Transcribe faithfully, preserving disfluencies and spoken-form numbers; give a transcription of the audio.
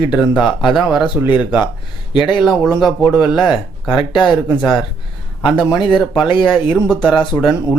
இருந்தா, அதான் வர சொல்லியிருக்கா. எடையெல்லாம் ஒழுங்கா போடுவல்ல? கரெக்டாக இருக்கும் சார். அந்த மனிதர் பழைய இரும்பு தராசுடன்.